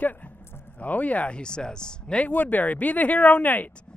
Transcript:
Oh yeah, he says. Nate Woodbury, be the hero, Nate.